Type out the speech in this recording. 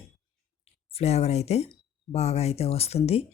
Flavour అయితే బాగా అయితే వస్తుంది.